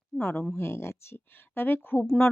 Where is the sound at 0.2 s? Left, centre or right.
Left.